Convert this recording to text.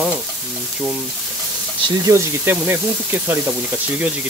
좀 질겨지기 때문에, 홍두깨살이다 보니까 질겨지기.